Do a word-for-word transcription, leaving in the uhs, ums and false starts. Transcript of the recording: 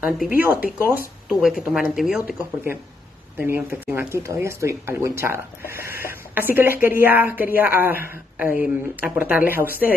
Antibióticos, tuve que tomar antibióticos porque tenía infección aquí, todavía estoy algo hinchada. Así que les quería, quería ah, eh, aportarles a ustedes.